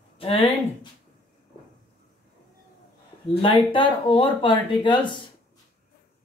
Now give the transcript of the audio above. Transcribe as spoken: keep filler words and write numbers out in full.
And lighter ore particles.